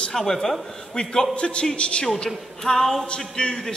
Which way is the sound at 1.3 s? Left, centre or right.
Left.